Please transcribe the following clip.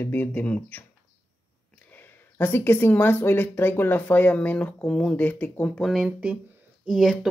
Servir de mucho. Así que sin más, hoy les traigo la falla menos común de este componente y esto.